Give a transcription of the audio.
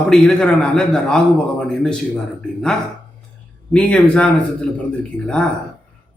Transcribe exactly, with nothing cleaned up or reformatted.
அப்படி இருக்கிறனால இந்த ராகு பகவான் என்ன செய்வார் அப்படின்னா, நீங்கள் விசாக நட்சத்திரத்தில் பிறந்திருக்கீங்களா?